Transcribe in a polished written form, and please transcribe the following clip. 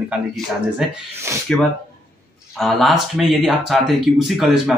निकालने की चांसेस है। उसके बाद लास्ट में यदि आप चाहते हैं कि उसी कॉलेज में।